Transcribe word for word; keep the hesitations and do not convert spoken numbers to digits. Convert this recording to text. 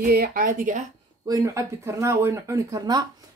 Ee caadiga ah waynu cabbi karnaa, waynu cuni karnaa.